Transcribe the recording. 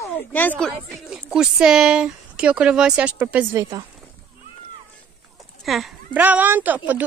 Janë kurse kjo kolovajsja është për 5 veta. He, bravo Anto, po.